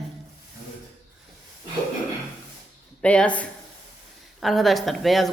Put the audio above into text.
Evet. Beyaz. Arkadaşlar beyaz.